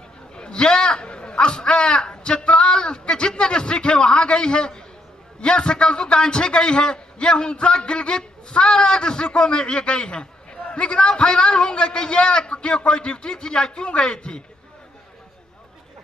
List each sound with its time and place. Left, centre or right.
0.4 s a man's voice: left